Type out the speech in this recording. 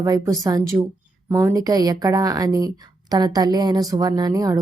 వైపు సంజు మౌనిక ఎక్కడా అని తన తల్లి అయిన సువర్ణని.